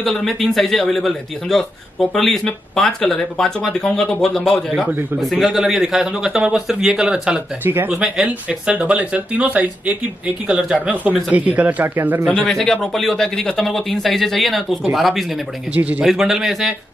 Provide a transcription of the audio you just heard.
Colour में 3 साइजें available रहती है। समझो प्रॉपरली इसमें 5 कलर है, पांचों पांच दिखाऊंगा तो बहुत लंबा हो जाएगा। बिल्कुल। सिंगल कलर ये दिखाया, समझो कस्टमर को सिर्फ ये कलर अच्छा लगता है, ठीक है, उसमें L, XL, double XL तीनों साइज एक ही कलर चार्ट में उसको मिल सकती है। एक ही कलर चार्ट के अंदर। समझो वैसे क्या प्रॉपरली होता है, किसी कस्टमर को 3 साइजें चाहिए ना तो उसको 12 पीस लेने पड़ेंगे। जी। इस बंडल में ऐसे